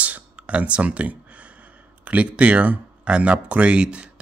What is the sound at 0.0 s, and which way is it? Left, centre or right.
Speech, centre.